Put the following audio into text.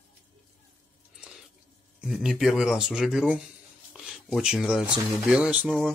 Не первый раз уже беру. Очень нравится мне белая снова.